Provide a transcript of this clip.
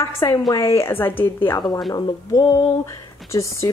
Same way as I did the other one on the wall, just